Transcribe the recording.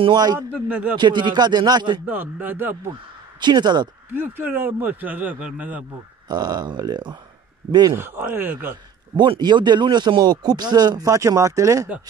Nu ai certificat de naștere? Da, mi-a dat foc. Cine ți-a dat? Eu ce la mă, care mi-a dat foc. Aoleu. Bine. Bun, eu de luni o să mă ocup să facem actele. Da.